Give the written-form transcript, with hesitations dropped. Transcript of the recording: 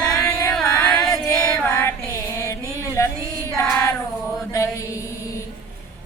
વાળજે વાટે દિલથી ડારો દઈ.